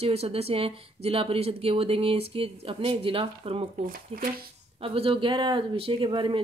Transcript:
हुए सदस्य हैं जिला परिषद के, वो देंगे इसके अपने जिला प्रमुख को, ठीक है। अब जो 11 विषय के बारे में।